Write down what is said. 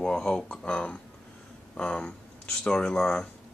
War Hulk storyline.